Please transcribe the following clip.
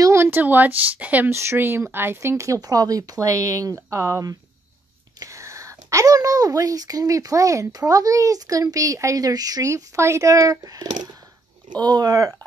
Want to watch him stream, I think he'll probably be playing, I don't know what he's going to be playing. Probably he's going to be either Street Fighter or